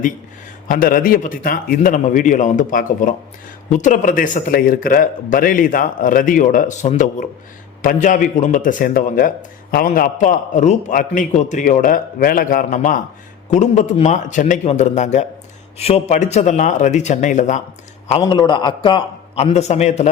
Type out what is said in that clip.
அந்த ரதியை பற்றி தான் இந்த நம்ம வீடியோவில் வந்து பார்க்க போகிறோம். உத்தரப்பிரதேசத்தில் இருக்கிற பரேலி தான் ரதியோட சொந்த ஊர். பஞ்சாபி குடும்பத்தை சேர்ந்தவங்க. அவங்க அப்பா ரூப் அக்னிகோத்ரியோட வேலை காரணமாக குடும்பத்துமா சென்னைக்கு வந்திருந்தாங்க. ஸோ படித்ததெல்லாம் ரதி சென்னையில் தான். அவங்களோட அக்கா அந்த சமயத்தில்